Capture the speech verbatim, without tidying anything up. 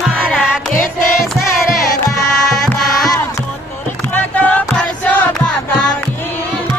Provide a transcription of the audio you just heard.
मारा केते सर दादा। चौथो परसो बाबा।